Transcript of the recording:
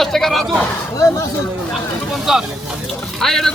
টাকা রাজু 850।